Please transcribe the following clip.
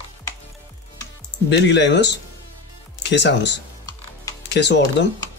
Belgilaymiz, kesamiz. Kesib yubordim.